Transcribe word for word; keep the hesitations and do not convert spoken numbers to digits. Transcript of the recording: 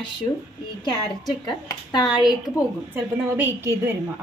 Cashew ഈ ക്യാരറ്റൊക്കെ താഴേക്ക് പോകും ചിലപ്പോൾ നമ്മൾ ബേക്ക് ചെയ്ത് വരുമ്പോൾ.